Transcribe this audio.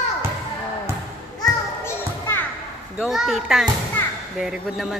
Go, Tita! Go, Tita. Very good naman.